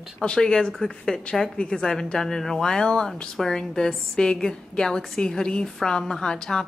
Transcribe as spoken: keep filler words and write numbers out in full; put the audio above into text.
I'll show you guys a quick fit check because I haven't done it in a while. I'm just wearing this big galaxy hoodie from Hot Topic.